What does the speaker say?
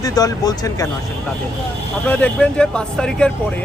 দল বলছেন কেন আসলে তাদের? আপনারা দেখবেন যে 5 তারিখের পরে।